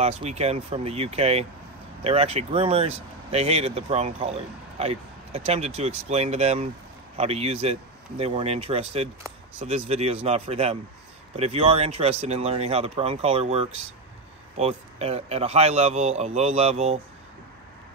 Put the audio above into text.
Last weekend from the UK. They were actually groomers. They hated the prong collar. I attempted to explain to them how to use it. They weren't interested. So this video is not for them. But if you are interested in learning how the prong collar works, both at a high level, a low level,